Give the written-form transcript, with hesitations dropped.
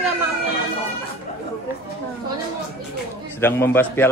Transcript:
Sedang membahas piala.